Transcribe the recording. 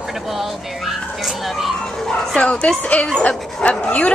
Comfortable, very, very loving. So this is a beautiful.